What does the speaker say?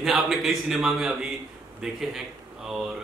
इन्हें आपने कई सिनेमा में अभी देखे हैं और।